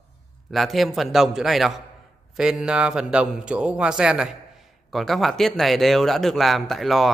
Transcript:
Là thêm phần đồng chỗ này nào, phần đồng chỗ hoa sen này. Còn các họa tiết này đều đã được làm tại lò.